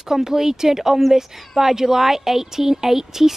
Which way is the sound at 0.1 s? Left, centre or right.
Centre.